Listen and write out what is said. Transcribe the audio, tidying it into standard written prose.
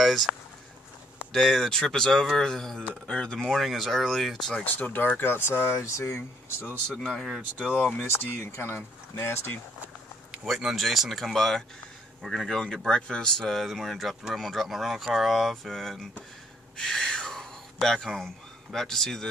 Guys, day the trip is over, or the morning is early. It's like still dark outside, you see, still sitting out here. It's still all misty and kind of nasty. Waiting on Jason to come by. We're gonna go and get breakfast. Then we're gonna drop the rental, drop my rental car off, and back home, back to see the